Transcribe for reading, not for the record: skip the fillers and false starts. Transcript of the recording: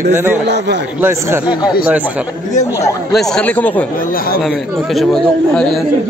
الله يسخر، الله يسخر، الله يسخر لكم أخويا. امين. كنشوفوا هادو حاليا.